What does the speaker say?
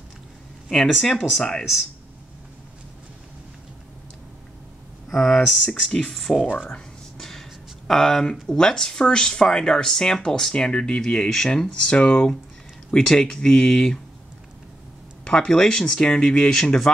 And a sample size. 64. Let's first find our sample standard deviation. So we take the population standard deviation,